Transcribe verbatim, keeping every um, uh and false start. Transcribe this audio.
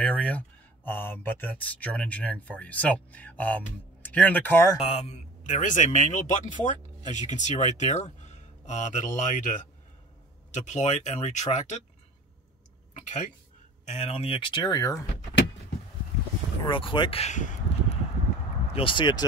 Area, um, but that's German engineering for you. So um, here in the car, um, there is a manual button for it, as you can see right there, uh, that allow you to deploy it and retract it. Okay, and on the exterior, real quick, you'll see it.